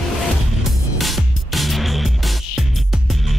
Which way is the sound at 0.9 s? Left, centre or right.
Centre.